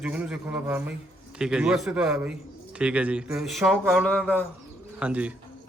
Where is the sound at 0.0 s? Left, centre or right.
Centre.